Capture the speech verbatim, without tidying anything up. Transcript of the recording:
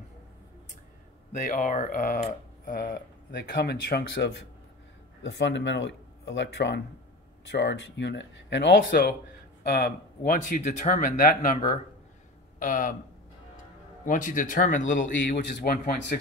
They are, uh, uh, they come in chunks of the fundamental electron charge unit. And also, um, once you determine that number, um, once you determine little e, which is one point six